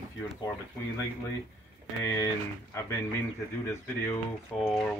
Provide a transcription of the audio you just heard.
Few and far between lately, and I've been meaning to do this video for